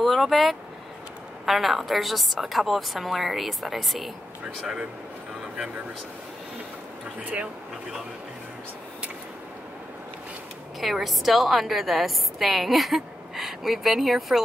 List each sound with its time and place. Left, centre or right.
0.0 s a woman's voice: centre
7.2 s speech: right
10.8 s a woman's voice: centre